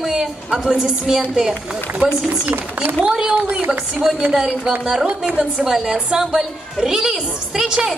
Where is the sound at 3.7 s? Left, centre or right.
Centre.